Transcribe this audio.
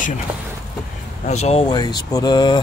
As always, but